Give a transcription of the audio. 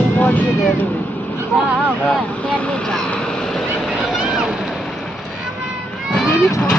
ये भी छोड़।